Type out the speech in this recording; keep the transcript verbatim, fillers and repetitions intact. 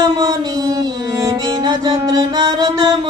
মুনি, বিনা যন্ত্রে নারদ।